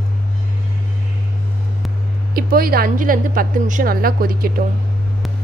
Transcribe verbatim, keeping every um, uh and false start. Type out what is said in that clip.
இப்போது இது அஞ்சுலேருந்து பத்து நிமிஷம் நல்லா கொதிக்கட்டும்.